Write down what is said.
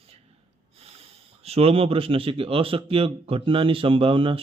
16મો પ્રશ્ન છે કે અશક્ય ઘટનાની સંભાવના.